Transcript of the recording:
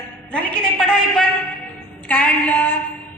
झाली की नाही पढाई? पण काय आणलं?